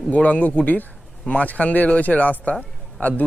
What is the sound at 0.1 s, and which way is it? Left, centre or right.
Speech, left.